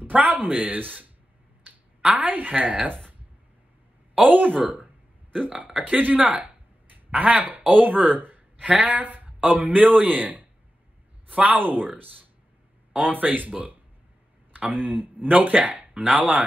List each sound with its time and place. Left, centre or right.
0.1 s a man's voice: right
4.1 s a man's voice: right
8.6 s a man's voice: right
11.6 s a man's voice: right
14.7 s a man's voice: right